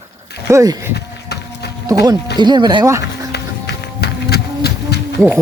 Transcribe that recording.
เฮ้ย ทุกคน เอเลี่ยนไปไหนวะ โอ้โห